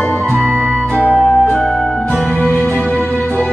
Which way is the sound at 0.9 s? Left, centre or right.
Left.